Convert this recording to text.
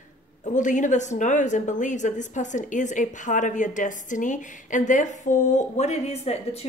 Well, the universe knows and believes that this person is a part of your destiny, and therefore what it is that the two